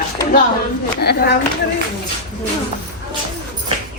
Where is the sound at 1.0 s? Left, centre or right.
Left.